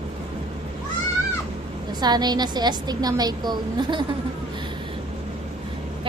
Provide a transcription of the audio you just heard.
Nasanay na si Estig na may cone.